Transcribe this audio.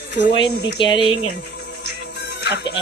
Joy in the beginning and at the